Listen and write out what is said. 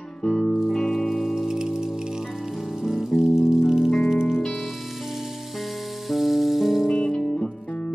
(no speech)